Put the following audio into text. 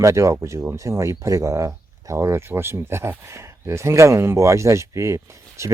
맞아갖고 지금 생강 이파리가 다 얼어 죽었습니다. 그래서 생강은 뭐 아시다시피 집에.